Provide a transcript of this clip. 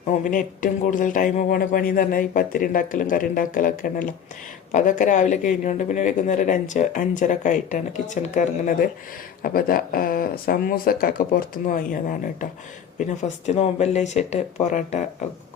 നോമ്പിന് ഏറ്റവും കൂടുതൽ ടൈം പോണ പണി എന്ന് പറഞ്ഞാൽ ഈ പത്തിരി ഉണ്ടാക്കലും കറി ഉണ്ടാക്കലൊക്കെ ആണല്ലോ. അപ്പോൾ അതൊക്കെ രാവിലെ കഴിഞ്ഞുകൊണ്ട് പിന്നെ വൈകുന്നേരം ഒരു 5:30 ആയിട്ടാണ് കിച്ചണിലേക്ക് ഇറങ്ങുന്നത്. അപ്പോൾ അതാ സമൂസക്കൊക്കെ പുറത്തുനിന്ന് വാങ്ങിയതാണ് കേട്ടോ. പിന്നെ ഫസ്റ്റ് നോമ്പല്ലേ വെച്ചിട്ട് പൊറോട്ട.